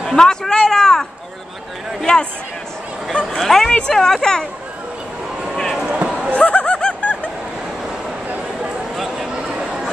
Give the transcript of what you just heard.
Macarena! Oh, we're the Macarena? Yes. Yes. Okay. Amy too, okay. Okay.